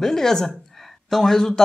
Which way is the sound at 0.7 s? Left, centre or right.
Centre.